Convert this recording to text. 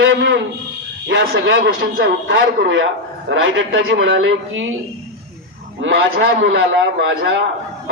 मिळून या सगळ्या गोष्टींचा उद्धार करूया. रायदत्ताजी म्हणाले की माझ्या मुलाला माझ्या.